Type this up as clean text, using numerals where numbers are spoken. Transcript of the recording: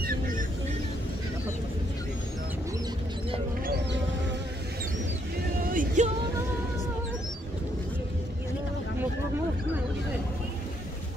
New York. Move, move, move.